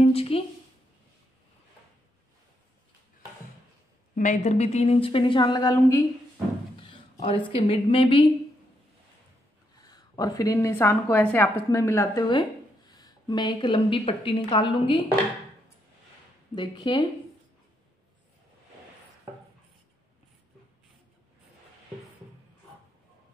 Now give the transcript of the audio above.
Inch की। मैं इधर भी 3 इंच पे निशान लगा लूँगी और इसके मिड में भी, और फिर इन निशान को ऐसे आपस में मिलाते हुए मैं एक लंबी पट्टी निकाल लूँगी। देखिए।